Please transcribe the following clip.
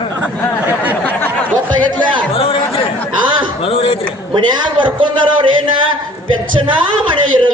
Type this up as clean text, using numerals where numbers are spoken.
ಗೊತ್ತಾಗೈತ್ಲ? ಆ ಮನ್ಯಾಗ ಬರ್ಕೊಂಡಾರ ಅವ್ರ ಏನ ಬೆಚ್ಚನ ಮನೆ ಇರಲ್ಲ.